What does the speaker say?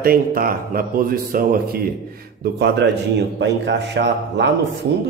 Tentar na posição aqui do quadradinho para encaixar lá no fundo.